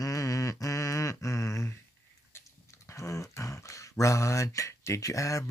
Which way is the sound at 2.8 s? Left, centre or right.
Left.